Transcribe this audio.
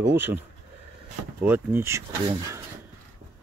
Заглушен плотничком.